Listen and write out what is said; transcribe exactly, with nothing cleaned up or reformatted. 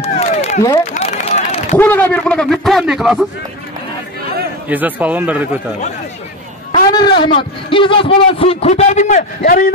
E? Qo'liga berib bunaqa mukamdek qilasiz. E'zoz polvon birni ko'tardi. Ana rahmat. E'zoz polvon sen ko'tardingmi? Ya'ni.